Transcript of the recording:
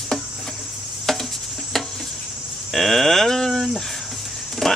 And my